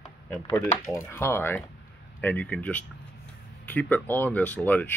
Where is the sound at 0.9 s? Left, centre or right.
Centre.